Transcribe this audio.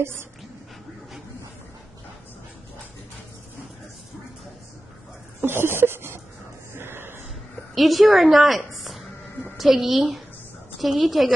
You two are nuts. Tiggy. Tiggy, Tigger.